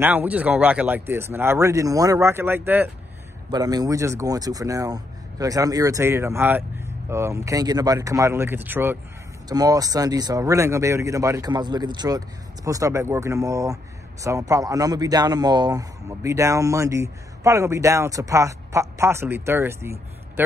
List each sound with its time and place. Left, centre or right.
0.0 s speech: centre